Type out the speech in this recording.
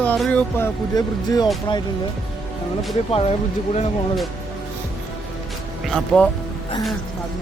വേറൊരു പുതിയ bridge open ആയിട്ടുണ്ട്. ഞങ്ങൾ പുതിയ പഴയ ബ്രിഡ്ജിൽ കൂടെയാണ് പോണത്. അപ്പോൾ.